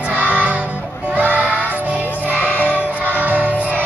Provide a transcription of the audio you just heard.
Must be Santa.